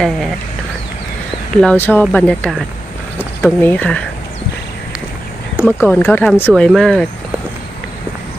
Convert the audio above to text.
แต่ เราชอบบรรยากาศ ตรงนี้ค่ะ เมื่อก่อนเขาทำสวยมาก